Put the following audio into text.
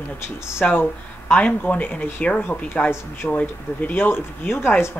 So I am going to end it here. Hope you guys enjoyed the video. If you guys want